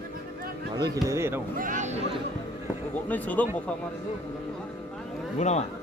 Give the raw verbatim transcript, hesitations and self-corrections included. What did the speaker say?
ভালোই খেলে রে এরাও। Goknai sodong bokha mare. Bunama.